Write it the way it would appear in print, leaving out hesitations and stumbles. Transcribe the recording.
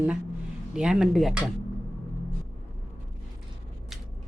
นะ เดี๋ยวให้มันเดือดก่อน